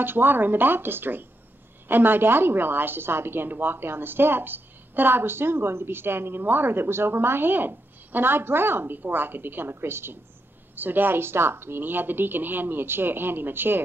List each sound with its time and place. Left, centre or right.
0.0 s a woman's voice: right